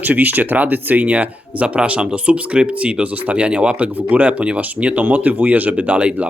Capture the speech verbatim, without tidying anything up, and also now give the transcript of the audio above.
Oczywiście tradycyjnie zapraszam do subskrypcji, do zostawiania łapek w górę, ponieważ mnie to motywuje, żeby dalej dla